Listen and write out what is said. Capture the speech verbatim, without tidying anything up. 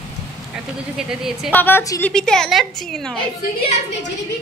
এত কিছু খেতে দিয়েছে। বাবা, জিলিপিতে অ্যালার্জি না। সিরিয়াসলি জিলিপি।